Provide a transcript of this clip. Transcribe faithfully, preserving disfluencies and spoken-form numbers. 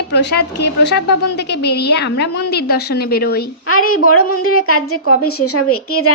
প্রসাদ খেয়ে প্রসাদ ভবন থেকে বেরিয়ে আমরা মন্দির দর্শনে বেরোই। আর এই বড় মন্দিরের কাজ যে কবে শেষ হবে কে জানে।